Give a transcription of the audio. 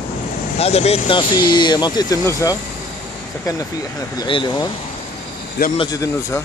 هذا بيتنا في منطقة النزهة، سكننا فيه إحنا في العيلة هون جنب مسجد النزهة.